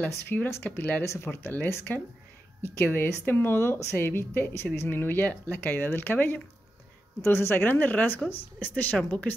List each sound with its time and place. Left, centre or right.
0.1 s speech: left
1.0 s speech: left